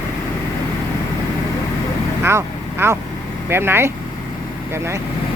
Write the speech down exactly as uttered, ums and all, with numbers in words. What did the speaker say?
เอาเอาแบบไหน แบบไหน